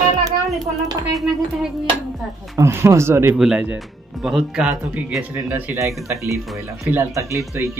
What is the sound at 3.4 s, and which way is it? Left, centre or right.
Speech, centre.